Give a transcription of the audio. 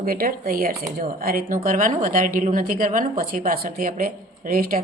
Better તૈયાર છે. જો, આ રીતનું કરવાનું, વધારે ઢીલું નથી કરવાનું. પછી પાછળથી આપણે રેસ્ટ.